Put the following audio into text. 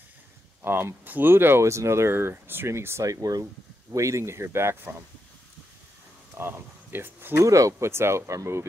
Pluto is another streaming site we're waiting to hear back from. If Pluto puts out our movie,